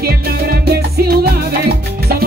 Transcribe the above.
En las grandes ciudades.